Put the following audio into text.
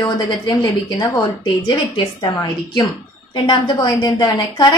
രോധകത്തിലും ലഭിക്കുന്ന വോൾട്ടേജ് വ്യത്യസ്തമായിരിക്കും. രണ്ടാമത്തെ പോയിന്റ് എന്താണ്?